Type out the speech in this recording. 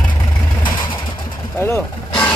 ไปเลย